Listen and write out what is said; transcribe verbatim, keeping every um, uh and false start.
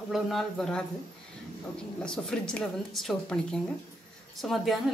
அவ்வளோ நாள் வராது, ஓகேங்களா? ஸோ ஃப்ரிட்ஜில் வந்து ஸ்டோர் பண்ணிக்கோங்க. ஸோ மத்தியானம்.